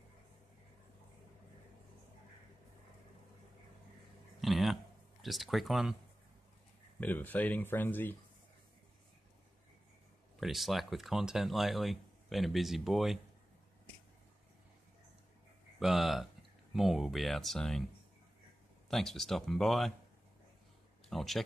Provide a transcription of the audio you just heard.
Anyhow, just a quick one. Bit of a feeding frenzy. Pretty slack with content lately. Been a busy boy. But more will be out soon. Thanks for stopping by. I'll check.